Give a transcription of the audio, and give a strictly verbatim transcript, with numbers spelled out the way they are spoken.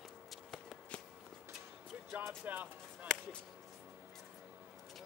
Good job, Sal. Nice.